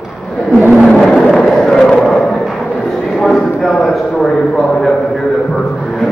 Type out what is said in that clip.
So if she wants to tell that story, you probably have to hear that personally.